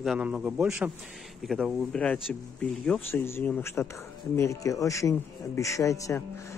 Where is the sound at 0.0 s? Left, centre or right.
Centre.